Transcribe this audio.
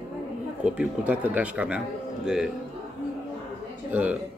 Copil cu toată gașca mea de